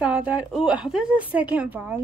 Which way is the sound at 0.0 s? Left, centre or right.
Centre.